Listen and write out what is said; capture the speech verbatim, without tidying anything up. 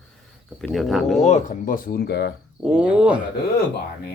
ก็เป็นแนวทางเด้อ โอ้ยคันบ่ศูนย์ก็ โอ้ เด้อบาดนี้